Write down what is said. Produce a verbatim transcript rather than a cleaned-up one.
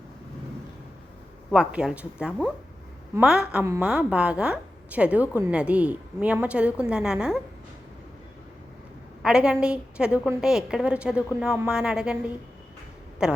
వాక్యాలు చూద్దాము. మా అమ్మ బాగా చదువుకున్నది. మీ అమ్మ చదువుకుందా నాన్న? అడగండి. చదువుకుంటే ఎక్కడి వరకు చదువుకున్నావు అమ్మ అని అడగండి. తర్వాత.